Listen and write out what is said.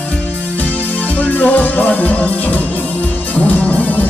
흘러가는 저.